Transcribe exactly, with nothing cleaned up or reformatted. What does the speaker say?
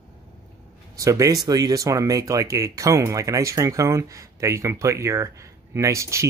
So basically you just wanna make like a cone, like an ice cream cone that you can put your nice cheese.